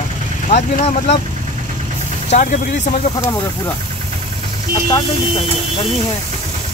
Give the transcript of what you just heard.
आज भी ना मतलब चाट के बिक्री समझ लो ख़त्म हो गया पूरा। अब चाट नहीं बिकता है, गर्मी है।